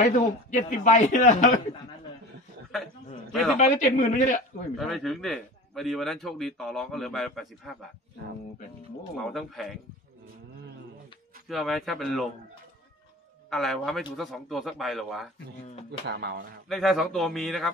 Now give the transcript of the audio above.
ถูก70ใบแล้ว70ใบก็70,000ไม่ใช่เนี่ย ไม่ถึงนี่พอดีวันนั้นโชคดีต่อรองก็เหลือใบละ85 บาท โอ้ เหมาทั้งแผง เชื่อไหมแค่เป็นลม อะไรวะไม่ถูกสักสองตัวสักใบเหรอวะ อุตส่าห์เหมานะครับ เลขท้ายสองตัวมีนะครับ